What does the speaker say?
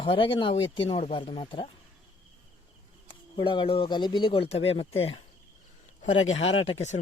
ಹೊರಗೆ ನಾವು ಎತ್ತಿ ನೋಡಬಾರ್ದು ಮಾತ್ರ, ಹುಳಗಳು ಗಲಿಬಿಲಿಗೊಳ್ತವೆ ಮತ್ತು ಹೊರಗೆ ಹಾರಾಟಕ್ಕೆ ಶುರು.